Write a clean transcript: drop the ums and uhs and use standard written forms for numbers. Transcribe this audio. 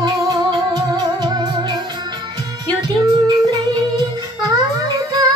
यो तिम्रै।